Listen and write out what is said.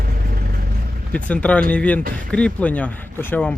Під центральний винт кріплення, то ще вам.